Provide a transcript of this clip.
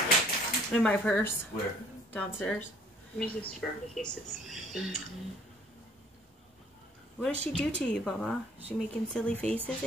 In my purse. Where? Downstairs. What does she do to you, Baba? Is she making silly faces?